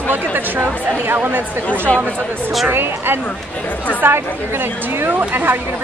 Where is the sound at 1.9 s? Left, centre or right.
Left.